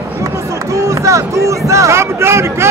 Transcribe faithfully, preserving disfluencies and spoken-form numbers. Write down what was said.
Yunusu, tuza, tuza. Calm down, calm.